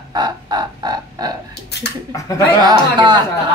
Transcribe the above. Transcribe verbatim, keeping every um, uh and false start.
はい、もうあげちゃった。